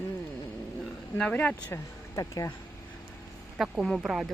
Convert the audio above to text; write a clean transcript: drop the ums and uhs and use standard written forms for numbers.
Навряд чи таке такому б.